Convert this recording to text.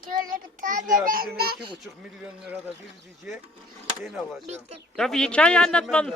Şöyle bir tane İlla bir tane 2,5 milyon lirada bir diyecek, ben alacağım. Ya bir hikaye anlatmam.